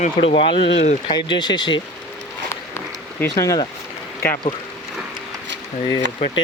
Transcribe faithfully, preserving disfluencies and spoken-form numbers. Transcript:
ఇప్పుడు wall tight చేసేసి తీసినాం కదా క్యాప్, అది పెట్టే.